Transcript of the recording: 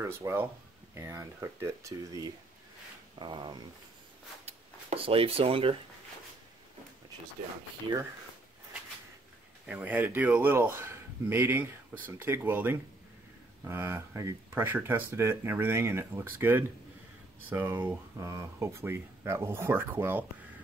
As well, and hooked it to the slave cylinder, which is down here. And we had to do a little mating with some TIG welding. I pressure tested it and everything, and it looks good. So hopefully that will work well.